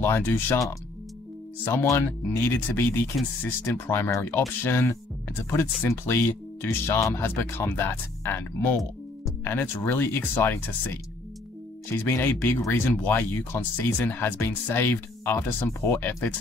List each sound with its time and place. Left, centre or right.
0.0 s speech: left
1.6 s speech: left
11.9 s speech: left
12.5 s speech: left
12.8 s speech: left